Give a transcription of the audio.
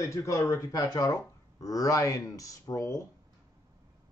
Two-color rookie patch auto, Ryan Sproul.